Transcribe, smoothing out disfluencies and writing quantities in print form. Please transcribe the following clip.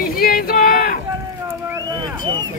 いいぞ。